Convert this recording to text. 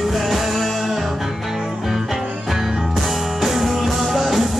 Down.